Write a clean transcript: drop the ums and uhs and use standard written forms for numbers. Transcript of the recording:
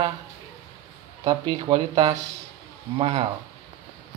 tapi kualitas mahal.